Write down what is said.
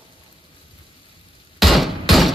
(no speech)